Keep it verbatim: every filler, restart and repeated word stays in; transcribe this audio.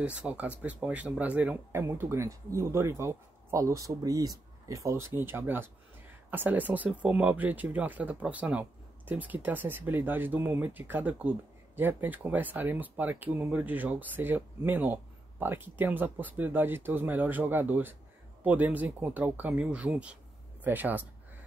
Desfalcados, principalmente no Brasileirão, é muito grande. E o Dorival falou sobre isso. Ele falou o seguinte, abre aspas, a seleção sempre foi o maior objetivo de um atleta profissional. Temos que ter a sensibilidade do momento de cada clube. De repente conversaremos para que o número de jogos seja menor, para que tenhamos a possibilidade de ter os melhores jogadores. Podemos encontrar o caminho juntos. Fecha aspas.